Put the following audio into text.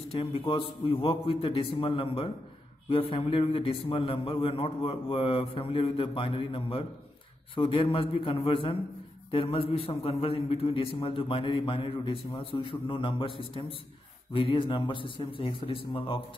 System, because we work with the decimal number, we are familiar with the decimal number, we are not familiar with the binary number. So there must be conversion, there must be some conversion between decimal to binary, binary to decimal. So we should know number systems, various number systems, hexadecimal,